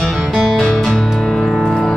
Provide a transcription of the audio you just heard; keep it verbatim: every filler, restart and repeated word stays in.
(no speech)